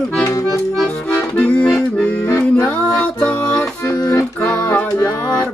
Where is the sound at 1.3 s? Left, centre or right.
Centre.